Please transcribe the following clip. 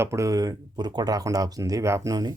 అప్పుడు పురుగు కూడా రాకుండా ఆపుతుంది వేప నూనె.